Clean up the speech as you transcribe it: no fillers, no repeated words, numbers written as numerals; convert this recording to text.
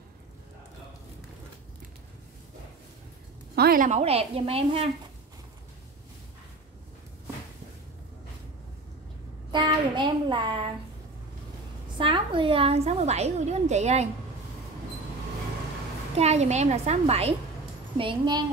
Mẫu này là mẫu đẹp dùm em ha. Cao dùm em là 67 cô chú anh chị ơi. Cao dùm em là 67, miệng ngang.